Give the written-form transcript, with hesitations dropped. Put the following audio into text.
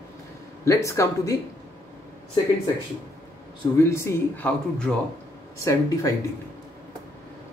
Let's come to the second section. So we'll see how to draw 75 degree.